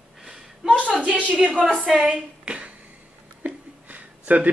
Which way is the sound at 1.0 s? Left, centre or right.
Right.